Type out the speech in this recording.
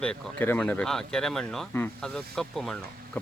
ಬೇಕು. ಕೆರೆ ಮಣ್ಣೆ ಬೇಕು. ಕೆರೆ ಮಣ್ಣು, ಅದು ಕಪ್ಪು ಮಣ್ಣು.